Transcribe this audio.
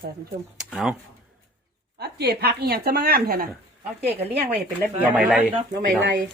ค่ะคุณผู้ชม เอา เจพักอีหยังจะมางามแท้น่ะ เอาเจก็เลี้ยงไว้เป็นระเบียบ หน่อไม้ไล่ หน่อไม้ไล่